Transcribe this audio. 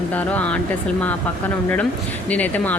ఉంటారు. ఆ ఆంటీ అసలు మా పక్కన ఉండడం నేనైతే మా.